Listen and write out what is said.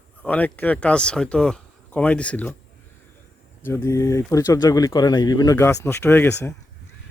অনেক কাজ হয়তো কমাই দিছিল, যদি এই পরিচর্যাগুলি করে নাই, বিভিন্ন গাছ নষ্ট হয়ে গেছে।